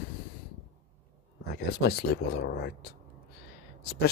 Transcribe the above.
I guess my sleep was alright. Especially.